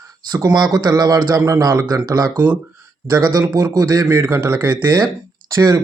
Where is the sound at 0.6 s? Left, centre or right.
Right.